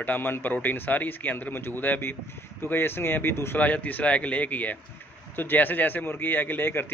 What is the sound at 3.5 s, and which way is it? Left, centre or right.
A man's voice, left.